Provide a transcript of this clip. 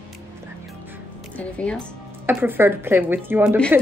Love you. Anything else? I prefer to play with you on the pitch.